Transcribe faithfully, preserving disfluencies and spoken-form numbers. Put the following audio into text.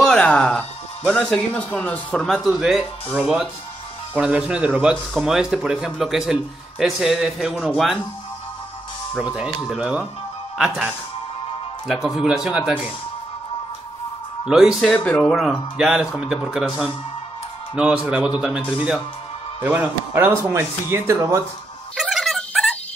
¡Hola! Bueno, seguimos con los formatos de robots, con las versiones de robots, como este, por ejemplo, que es el S D F uno One Robot Edge, desde luego. Attack. La configuración ataque. Lo hice, pero bueno, ya les comenté por qué razón no se grabó totalmente el video. Pero bueno, ahora vamos con el siguiente robot.